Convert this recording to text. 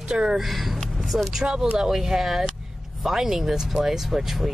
After some trouble that we had finding this place, which we